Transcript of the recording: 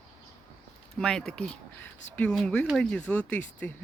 Має такий в спілому вигляді золотистий.